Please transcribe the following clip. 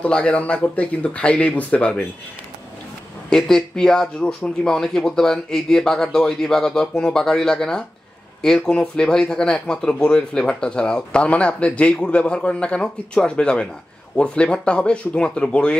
লাগে রান্না করতে, কিন্তু খাইলেই বুঝতে পারবেন। এতে পেঁয়াজ, রসুন কিংবা অনেকেই বলতে পারেন এই দিয়ে বাগার দেওয়া, এই দিয়ে বাগার দেওয়া, কোনো বাগারই লাগে না। এর কোনো ফ্লেভারই থাকে না, একমাত্র বড়ইয়ের ফ্লেভারটা ছাড়া। তার মানে আপনি যেই গুড় ব্যবহার করেন না কেন কিচ্ছু আসবে যাবে না, ওর ফ্লেভারটা হবে শুধুমাত্র বড়ইয়ের।